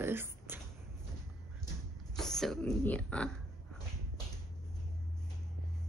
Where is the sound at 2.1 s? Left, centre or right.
Centre.